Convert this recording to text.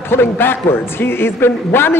Pulling backwards. He's been wanting.